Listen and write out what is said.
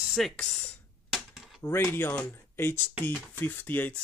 6 Radeon HD 58.